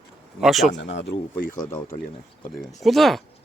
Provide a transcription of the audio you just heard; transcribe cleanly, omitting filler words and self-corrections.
А що? Тяне на другу, поїхали до Автоліни, подивимося. Куда?